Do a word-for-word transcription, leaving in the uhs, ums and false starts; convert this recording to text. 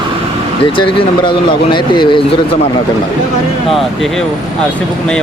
H R P number अजून लागू नाही, ते इन्शुरन्सचा मारणार त्यांना. हां, ते हे R C book नाही.